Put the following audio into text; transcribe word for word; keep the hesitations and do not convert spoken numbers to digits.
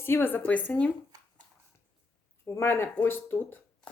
Всі ви записані. У мене ось тут.